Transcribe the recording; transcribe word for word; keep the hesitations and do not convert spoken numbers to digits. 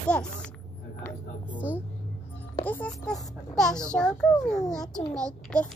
This. See? This is the special Korea to make this.